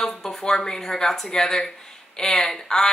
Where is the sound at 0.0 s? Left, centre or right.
Centre.